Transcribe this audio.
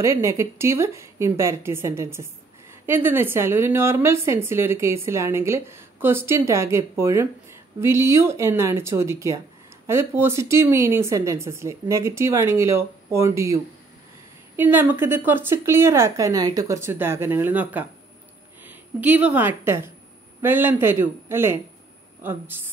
A negative imperative sentences. എന്തെന്ന് വെച്ചാൽ ഒരു നോർമൽ സെൻസിലെ ഒരു കേസിലാണെങ്കിൽ ക്വസ്റ്റ്യൻ ടാഗ് എപ്പോഴും will you എന്നാണ് ചോദിക്കുക. അത് പോസിറ്റീവ് മീനിങ് സെൻറ്റൻസസിൽ. നെഗറ്റീവ് ആണെങ്കിലോ വോണ്ട് യു. ഇനി നമുക്കിത് കുറച്ച് ക്ലിയർ ആക്കാനായിട്ട് കുറച്ച് ഉദാഹരണങ്ങൾ നോക്കാം. ഗിവ് വാട്ടർ, വെള്ളം തരൂ, അല്ലേ?